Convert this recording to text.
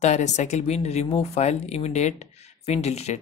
The recycle bin, remove file, immediate bin deleted.